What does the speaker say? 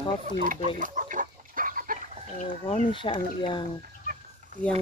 Coffee break. So, mao ni siya ang iyang.